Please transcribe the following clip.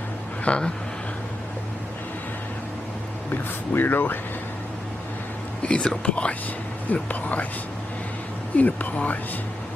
Huh? Big weirdo. These little paws. Little paws. Little paws.